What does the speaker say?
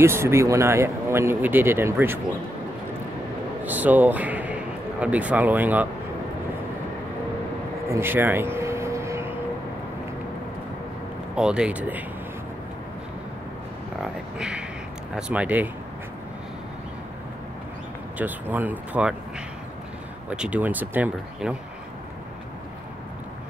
Used to be when we did it in Bridgeport. So I'll be following up and sharing all day today. All right, that's my day. Just one part, what you do in September, you know?